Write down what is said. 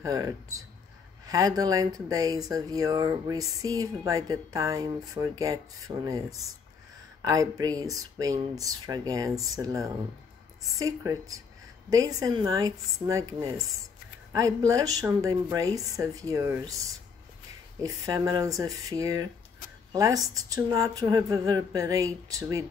Hurt, redolent days of yore received by the time forgetfulness, I breathe wind's fragrance alone. Secret, days and nights snugness, I blush on the embrace of yours. Ephemeral zephyr, lest to not reverberate with